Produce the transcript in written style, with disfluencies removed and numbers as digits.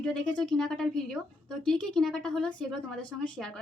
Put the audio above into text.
Video দেখেছো কেনাকাটার video, তো কী কী কেনাকাটা হলো সেগুলো তোমাদের সঙ্গে শেয়ার করা।